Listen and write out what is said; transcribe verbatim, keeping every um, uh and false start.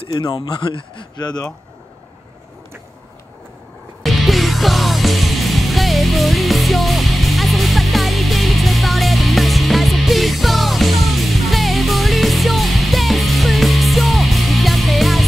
Énorme, j'adore. Big Bang, révolution, à son fatalité, je vais parler de machination. Big Bang, révolution, destruction, ou bien création.